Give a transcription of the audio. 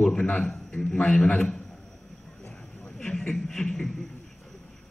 พูดไม่น่าไม่น่าจะ